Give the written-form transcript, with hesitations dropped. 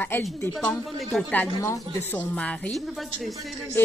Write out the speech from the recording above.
Elle dépend totalement de son mari.